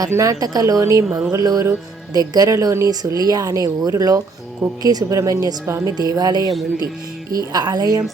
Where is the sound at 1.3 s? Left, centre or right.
Right.